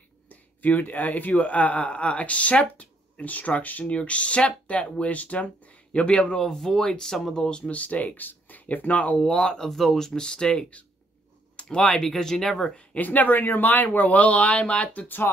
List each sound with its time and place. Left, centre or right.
0.3 s speech: left
1.3 s speech: left
6.3 s speech: centre
7.7 s speech: left
9.2 s speech: centre
11.5 s a sound: left
11.9 s speech: centre
12.9 s speech: left